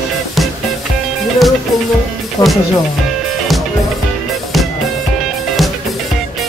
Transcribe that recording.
Yine Rus Bakacağım abi.